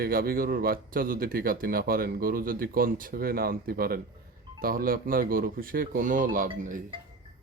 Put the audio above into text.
গাভী গরুর বাচ্চা যদি ঠিকাতে না পারেন, গরু যদি কনসেপে না আনতে পারেন, তাহলে আপনার গরু পুষে কোনো লাভ নেই।